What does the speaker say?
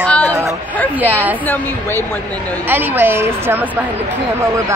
Her fans know me way more than they know you. Anyways, Gemma's behind the camera. We're about